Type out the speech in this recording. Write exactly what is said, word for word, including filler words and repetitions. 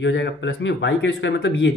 ये हो जाएगा प्लस में वाई का स्क्वायर मतलब ये।